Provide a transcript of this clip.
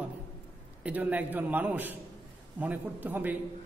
এজন্য একজন মানুষ মনে করতে হবে।